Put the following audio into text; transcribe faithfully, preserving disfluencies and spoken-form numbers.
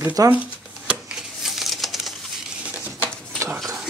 Плита. Так.